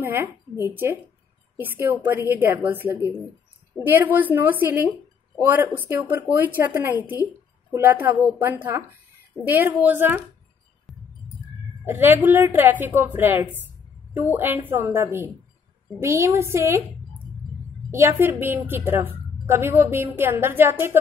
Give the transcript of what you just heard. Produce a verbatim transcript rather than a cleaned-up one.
है नीचे, इसके ऊपर ये गैबल्स लगे हुए। There was no ceiling, और उसके ऊपर कोई छत नहीं थी, खुला था वो, ओपन था। There was a regular traffic of rats to and from the beam. Beam से या फिर बीम की तरफ, कभी वो बीम के अंदर जाते, कभी।